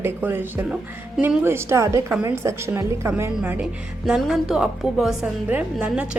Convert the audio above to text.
Decoration. ನಿಮಗೂ ಇಷ್ಟ ಆದರೆ ಕಮೆಂಟ್ ಸೆಕ್ಷನಲ್ಲಿ ಕಮೆಂಟ್ ಮಾಡಿ. ನನಗಂತೂ ಅಪ್ಪು ಬಾಸ್ ಅಂದರೆ ನನ್ನ.